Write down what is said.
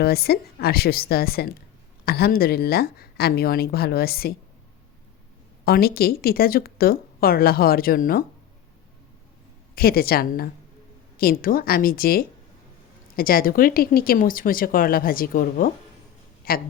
আছেন আর সুস্থ আছেন। আলহামদুলিল্লাহ, আমি অনেক ভালো আছি। অনেকেই তিতাযুক্ত করলা হওয়ার জন্য খেতে চান না, কিন্তু আমি যে জাদুকরি টেকনিকে মুচমুচে করলা ভাজি করব, এক।